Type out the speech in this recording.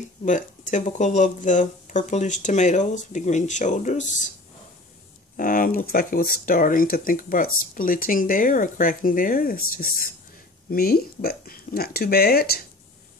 But typical of the purplish tomatoes with the green shoulders. Looks like it was starting to think about splitting there or cracking there. That's just me, but not too bad.